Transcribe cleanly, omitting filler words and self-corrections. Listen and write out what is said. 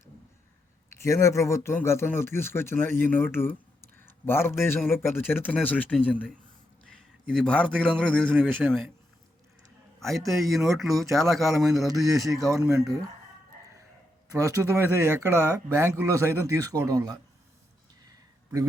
కేంద్ర ప్రభుత్వం గతంలో తీసుకొచ్చిన ఈ నోటు భారతదేశంలో పెద్ద చరిత్రనే సృష్టించింది. ఇది భారతీయులందరికీ తెలిసిన విషయమే. అయితే ఈ నోట్లు చాలా కాలమైంది రద్దు చేసి గవర్నమెంట్. ప్రస్తుతం అయితే ఎక్కడ బ్యాంకుల్లో సైతం తీసుకోవడంలా. ఇప్పుడు.